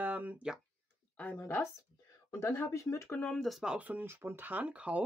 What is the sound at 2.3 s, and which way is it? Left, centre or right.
Speech, left.